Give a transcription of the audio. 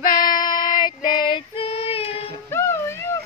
Birthday to you.